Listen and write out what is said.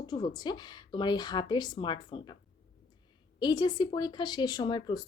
হচ্ছে তোমার এই হাতের স্মার্টফোনটা। এইচএসসি পরীক্ষা শেষ সময়ের প্রস্তুতি।